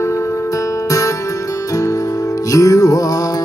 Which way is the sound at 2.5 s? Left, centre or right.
Left.